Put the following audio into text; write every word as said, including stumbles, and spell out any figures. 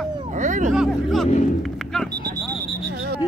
Heard him.